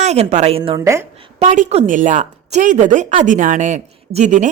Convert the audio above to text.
നായകൻ പറയുന്നുണ്ട്, പഠിക്കുന്നില്ല, ചെയ്തത് അതിനാണ്. ജിതിനെ.